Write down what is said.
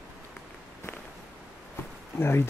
Now you